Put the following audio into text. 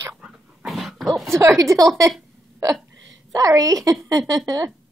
Oh, sorry, Dylan. Sorry.